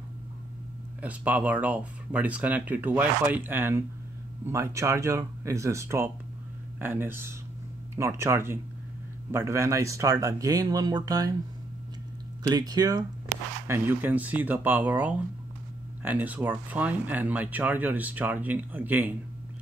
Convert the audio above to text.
It's powered off, but it's connected to Wi-Fi and my charger is stopped and it's not charging. But when I start again one more time, click here and you can see the power on and it's worked fine, and my charger is charging again.